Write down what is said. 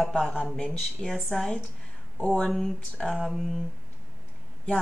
Wunderbarer Mensch ihr seid. Und ja,